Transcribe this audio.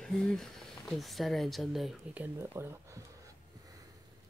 Because Saturday and Sunday weekend, but whatever.